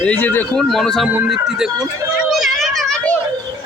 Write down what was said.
এই যে দেখুন মনসা মন্দিরটি দেখুন।